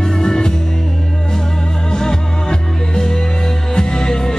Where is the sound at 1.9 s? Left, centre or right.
Left.